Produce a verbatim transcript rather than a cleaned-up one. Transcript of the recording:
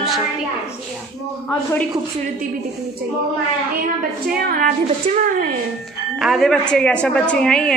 और थोड़ी खूबसूरती भी दिखनी चाहिए। यहाँ बच्चे हैं और आधे बच्चे वहाँ हैं। आधे बच्चे क्या, सब बच्चे यहाँ ही हैं।